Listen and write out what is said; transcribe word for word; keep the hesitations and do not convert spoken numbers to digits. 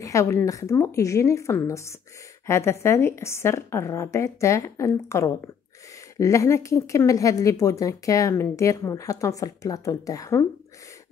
نحاول نخدمو يجيني في النص. هذا ثاني السر الرابع تاع المقروض. لهنا كي نكمل هاد les boudins كامل نديرهم ونحطهم في البلاطو نتاعهم.